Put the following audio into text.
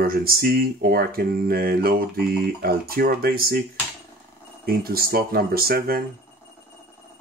Version C, or I can load the Altera Basic into slot number 7.